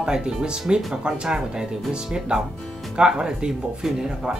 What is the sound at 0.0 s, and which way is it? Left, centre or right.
Speech, centre.